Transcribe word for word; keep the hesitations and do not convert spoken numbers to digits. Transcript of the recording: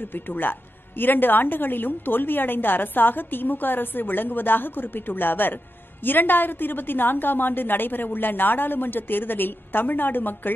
குறிப்பிட்டுள்ளார். இரண்டு ஆண்டுகளிலும் தோல்வியடைந்த அரசாக திமுக அரசு விளங்குவதாக குறிப்பிட்டுள்ள அவர், இரண்டாயிரத்து இருபத்தி நான்காம் ஆண்டு நடைபெறவுள்ள நாடாளுமன்ற தேர்தலில் தமிழ்நாடு மக்கள்.